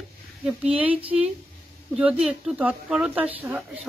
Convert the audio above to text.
যে পিএইচই যদি একটু তৎপরতার।